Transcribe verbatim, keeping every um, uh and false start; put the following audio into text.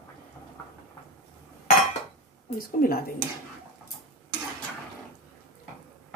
और इसको मिला देंगे।